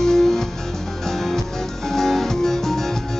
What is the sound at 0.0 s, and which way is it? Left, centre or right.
Music, centre.